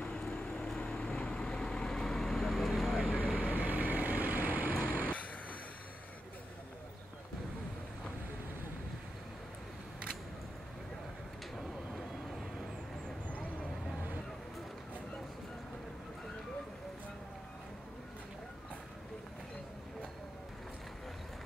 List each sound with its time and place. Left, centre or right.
0.0 s vehicle: centre
3.4 s vehicle: right
11.5 s vehicle: centre